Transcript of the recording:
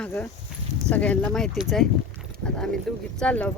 मागं सगळ्यांना माहितीच आहे. आता आम्ही दोघीच चाललो.